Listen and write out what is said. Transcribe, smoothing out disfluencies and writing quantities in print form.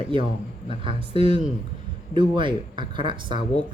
ยองนะคะ ซึ่งด้วยอัครสาวก